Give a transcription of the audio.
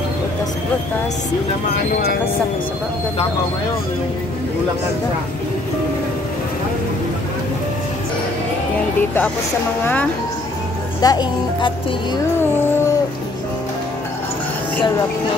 Prutas-prutas. Tsaka saba-saba. Ang ganda. Tama ngayon, yung gulangan sa... Yan, dito ako sa mga daing at tuyo. Sarap na.